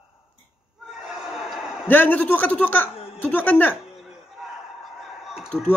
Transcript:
Дьэ, тутуохха, тутуохха, тутуохха иннэ. Тутуох.